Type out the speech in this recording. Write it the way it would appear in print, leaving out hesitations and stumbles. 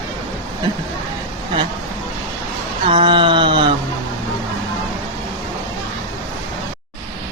ฮะ